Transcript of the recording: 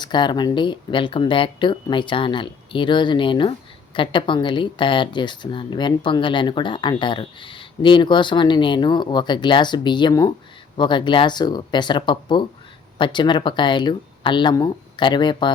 నమస్కారం అండి. Welcome back to my channel. ఈరోజు నేను కట్టె పొంగలి తయారు చేస్తున్నాను. వెన్ పొంగలి అని కూడా అంటారు. దీనికోసమని నేను ఒక గ్లాసు బియ్యము, ఒక గ్లాసు పెసరపప్పు, పచ్చిమిరపకాయలు, అల్లము, కరివేపాకు.